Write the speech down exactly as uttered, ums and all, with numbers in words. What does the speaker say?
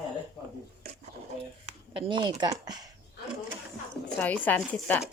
บัดนี้ก็ สาวอีสานทิตะ